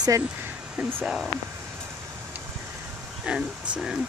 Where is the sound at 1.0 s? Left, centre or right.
Centre.